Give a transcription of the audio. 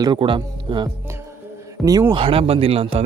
ಎಲ್ಲರೂ ಕೂಡ ನೀವು ಹಣ ಬಂದಿಲ್ಲ ಅಂತಂದರೆ.